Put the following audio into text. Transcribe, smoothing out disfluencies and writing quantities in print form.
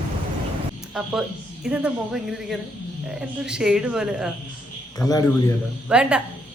അപ്പോൾ ഇതെന്താ മുഖം ഇങ്ങനെ ഇരിക്കുന്നത്? എന്തൊരു ഷെയ്ഡ് പോലെ. കണ്ണാടി ഊരിയല്ലോ. വേണ്ട.